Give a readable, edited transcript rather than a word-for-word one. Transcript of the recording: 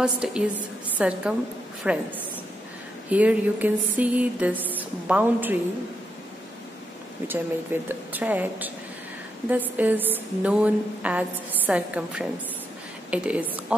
First is circumference. Here you can see this boundary which I made with thread. This is known as circumference. It is